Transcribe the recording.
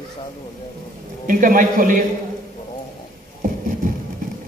इनका माइक खोलिए।